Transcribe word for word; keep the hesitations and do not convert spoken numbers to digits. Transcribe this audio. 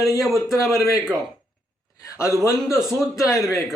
ಉತ್ತರ ಬರಬೇಕು. ಅದು ಒಂದು ಸೂತ್ರ ಇರಬೇಕು.